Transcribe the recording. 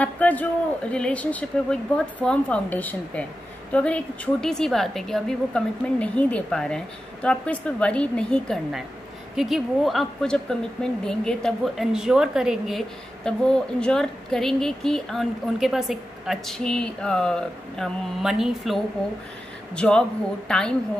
आपका जो रिलेशनशिप है वो एक बहुत फर्म फाउंडेशन पे है। तो अगर एक छोटी सी बात है कि अभी वो कमिटमेंट नहीं दे पा रहे हैं तो आपको इस पर वरी नहीं करना है, क्योंकि वो आपको जब कमिटमेंट देंगे तब वो इंश्योर करेंगे कि उनके पास एक अच्छी मनी फ्लो हो, जॉब हो, टाइम हो।